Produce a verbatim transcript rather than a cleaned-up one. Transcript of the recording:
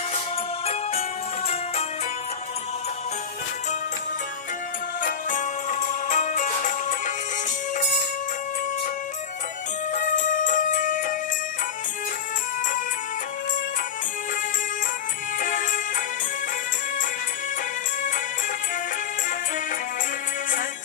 (no speech)